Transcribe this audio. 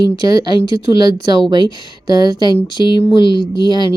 आईंची चुलत जाऊबाई, तर त्यांची मुलगी आणि.